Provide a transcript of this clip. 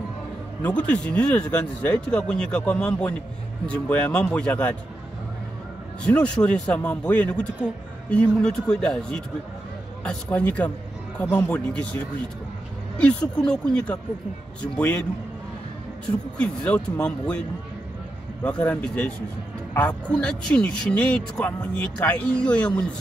Nokuti zvinhu izvo zvikanzi zvaitika kunyika kwamambo, nzvimbo yamambo chakati, zvinoshoresa mambo iye, nekuti ko imi munoti kwedu hazviitwe, asi kwanyika kwamambo nhingi zviri kuitwa. Isu kuno kunyika nzvimbo yedu tiri kukwidzira kuti mambo wedu vakarambidza izvozvo, kuti hakuna chinhu chinoitwa munyika iyo yemunzvimbo.